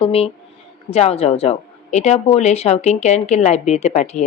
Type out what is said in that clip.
তুমি যাও যাও যাও। এটা বলে শাওকিং ক্যারেনকে লাইব্রেরিতে পাঠিয়ে।